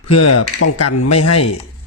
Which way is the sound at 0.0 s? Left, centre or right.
Left.